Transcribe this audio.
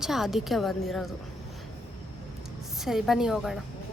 ಅದಕ್ಕೆ ಬಂದಿರೋದು. ಸರಿ, ಬನ್ನಿ ಹೋಗೋಣ.